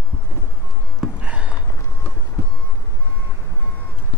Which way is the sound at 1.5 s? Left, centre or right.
Left.